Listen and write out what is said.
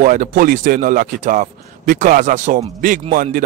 Boy, the police, they no lock it off because of some big man did.